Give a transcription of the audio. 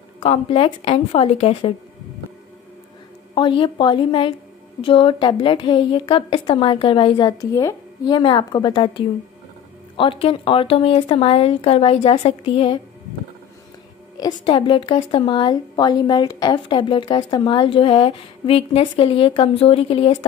Complex and folic acid. और ये पॉलीमेल्ट जो टैबलेट है ये कब इस्तेमाल करवाई जाती है ये मैं आपको बताती हूँ और किन औरतों में ये इस्तेमाल करवाई जा सकती है। इस टैबलेट का इस्तेमाल, पॉलीमेल्ट एफ टैबलेट का इस्तेमाल जो है वीकनेस के लिए, कमज़ोरी के लिए।